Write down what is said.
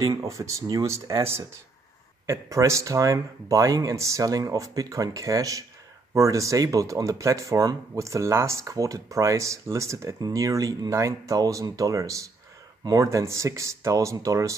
Of its newest asset. At press time, buying and selling of Bitcoin Cash were disabled on the platform, with the last quoted price listed at nearly $9,000, more than $6,000.